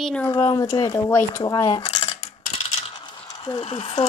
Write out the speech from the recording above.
Real Madrid away to Ajax. Will it be 4?